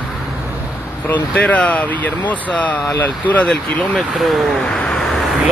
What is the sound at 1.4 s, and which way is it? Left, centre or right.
Speech, left.